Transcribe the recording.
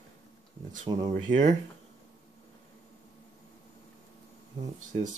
Next one over here. Oh, see, it's